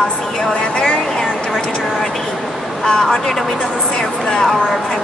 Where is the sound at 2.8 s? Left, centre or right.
Centre.